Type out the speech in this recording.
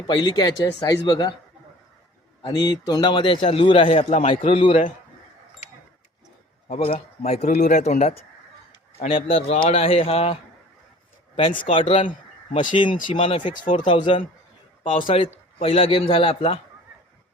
पहिली कॅच आहे. साईज बघा आणि तोंडामध्ये याच्या लूर आहे, आपला मायक्रो लूर आहे. हा बघा, मायक्रो लूर आहे तोंडात आणि आपला रॉड आहे हा pen squadron machine Shimano FX 4000. पावसाळीत पहिला गेम झाला आपला.